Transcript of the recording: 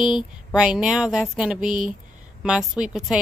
Right now, that's going to be my sweet potato.